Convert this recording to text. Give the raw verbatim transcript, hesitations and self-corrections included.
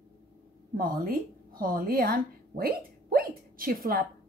Molly, Holly, and wait, wait, she flapped.